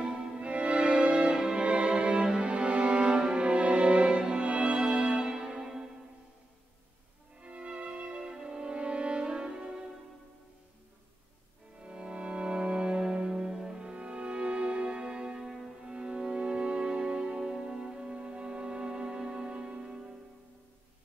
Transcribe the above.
(no speech)